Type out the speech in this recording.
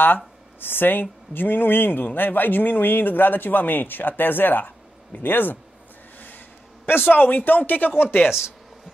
A 100, diminuindo, né? Vai diminuindo gradativamente até zerar, beleza? Pessoal, então o que que acontece?